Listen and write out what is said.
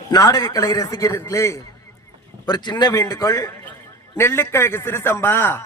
நாடக கலை ரசிகர்களே, ஒரு சின்ன வேண்டுகோள். நெல்லுக்கழகு சிறுசம்பா.